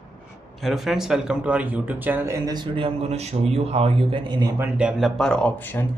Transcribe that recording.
Hello friends, welcome to our YouTube channel. In this video I'm going to show you how you can enable developer option.